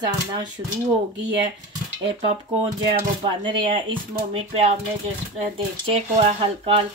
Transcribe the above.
आना शुरू हो गई है। ये पॉपकॉर्न जो है वो बन रहे हैं। इस मोमेंट पे आपने जो देगचे को है हल्का।